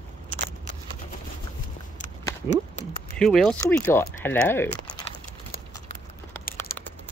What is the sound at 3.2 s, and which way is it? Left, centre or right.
Speech, centre.